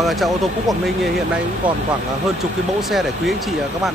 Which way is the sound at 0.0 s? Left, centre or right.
Centre.